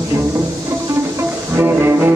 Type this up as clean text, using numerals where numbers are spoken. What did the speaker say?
(no speech)